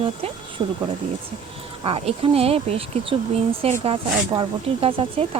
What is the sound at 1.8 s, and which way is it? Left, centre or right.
Speech, right.